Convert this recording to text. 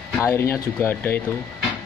Airnya juga ada itu.